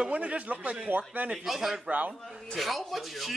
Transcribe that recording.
Wouldn't it just look like pork then if you cut it brown? How much cheese?